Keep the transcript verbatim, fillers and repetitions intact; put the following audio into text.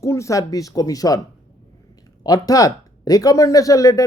School Service Commission. অর্থাৎ recommendation letter.